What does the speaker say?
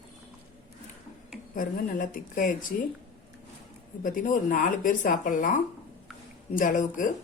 பாருங்கள், நல்லா திக்காயிடுச்சு. இது பார்த்திங்கன்னா ஒரு 4 பேர் சாப்பிட்லாம் இந்த அளவுக்கு.